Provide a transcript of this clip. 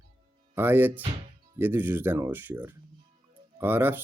Ayet 7 cüzden oluşuyor. Araf.